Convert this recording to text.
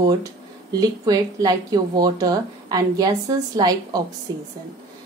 Wood, liquid like your water, and gases like oxygen.